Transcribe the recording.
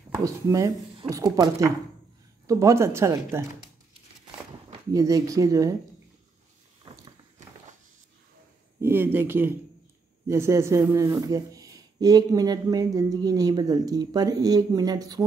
उसमें उसको पढ़ते हैं तो बहुत अच्छा लगता है। ये देखिए जो है, ये देखिए जैसे ऐसे हमने नोट किया, 1 मिनट में ज़िंदगी नहीं बदलती, पर 1 मिनट।